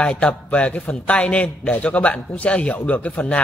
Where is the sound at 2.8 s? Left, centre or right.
Left.